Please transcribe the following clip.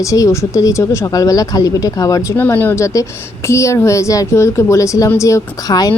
এই ওষুধটা দিয়েছে ওকে সকালবেলা খালি পেটে খাওয়ার জন্য, মানে ওর যাতে ক্লিয়ার হয়ে যায় আর কি। ওকে বলেছিলাম যে ও খায় না।